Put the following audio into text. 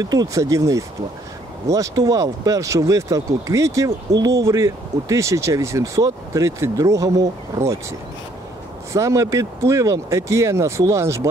Інститут садівництва влаштував першу виставку квітів у Луврі у 1832 році. Саме під впливом Етьєна Суланж.